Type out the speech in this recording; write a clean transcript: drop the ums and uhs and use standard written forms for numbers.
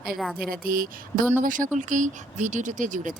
রাধে রাধে। ধন্যবাদ সকলকেই ভিডিওটিতে জুড়ে।